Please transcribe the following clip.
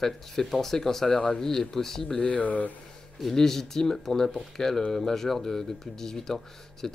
Fait, qui fait penser qu'un salaire à vie est possible et légitime pour n'importe quel majeur de plus de 18 ans.